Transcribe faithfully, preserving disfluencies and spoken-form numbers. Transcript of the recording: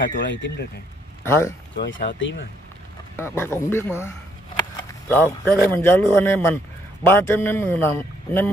Chỗ này tím rồi này. Hả? Chỗ này sợ tím rồi. À, ba cũng biết mà. Rồi cái đây mình giao lưu anh em mình ba trăm năm mươi năm.